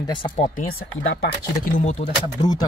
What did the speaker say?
Dessa potência e da partida aqui no motor dessa bruta.